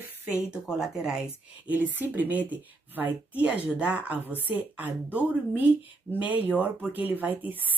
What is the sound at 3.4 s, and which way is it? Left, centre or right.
Speech, right.